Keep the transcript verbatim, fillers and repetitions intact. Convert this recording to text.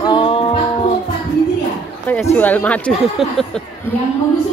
Oh, kayak jual madu. Yang.